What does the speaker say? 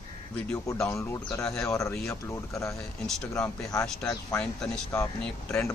Video को download करा है और री अपलोड करा है। इंस्टाग्राम पे #FindTanishq का आपने एक ट्रेंड।